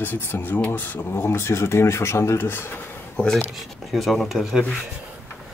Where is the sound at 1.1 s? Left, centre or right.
Left.